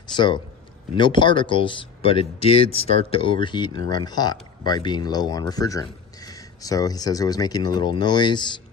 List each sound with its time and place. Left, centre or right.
0.1 s a man's voice: centre